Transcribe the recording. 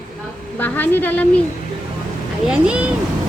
Bahan ni dalam ni. Yang ni.